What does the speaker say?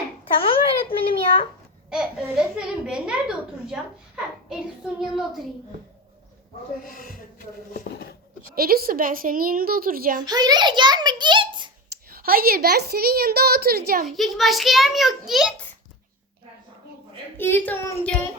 Tamam öğretmenim ya. Öğretmenim ben nerede oturacağım? Ha, Elif Su'nun yanına oturayım. Elif Su, ben senin yanında oturacağım. Hayır hayır, gelme, git. Hayır, ben senin yanında oturacağım. Ya başka yer mi yok, git. İyi tamam, gel.